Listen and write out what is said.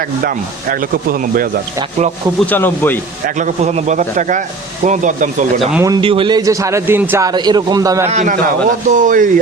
একদম 1,95,000। 1,95,000। 1,95,000 টাকা, কোনো দরদাম চলবে না। মুন্ডি হলেই যে 3.5 4 এরকম দামে আর কিনতে হবে না। ও তো ওই।